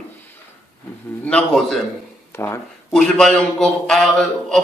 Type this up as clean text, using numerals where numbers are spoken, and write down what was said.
Nawozem. Tak. Używają go w